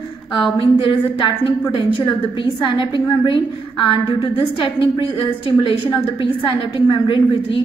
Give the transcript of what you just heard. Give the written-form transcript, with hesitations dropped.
Mean there is a tetanic potential of the presynaptic membrane, and due to this tetanic stimulation of the presynaptic membrane which lead